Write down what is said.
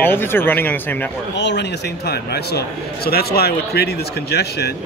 All these are running on the same network. All running at the same time, right? So that's why we're creating this congestion.